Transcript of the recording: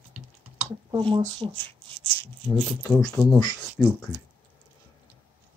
Как по маслу. Ну, это потому, что нож с пилкой.